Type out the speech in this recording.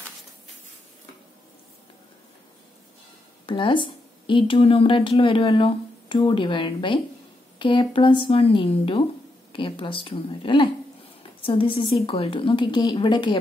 Plus ഈ 2 ന്യൂമറേറ്ററിൽ വരുമല്ലോ, 2 divide by k plus 1 into k plus 2 എന്ന് വരും അല്ലേ. So this is equal to, നോക്കിക്കേ, ഇവിടെ കെ.